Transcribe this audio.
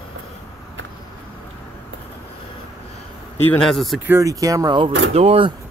Even has a security camera over the door.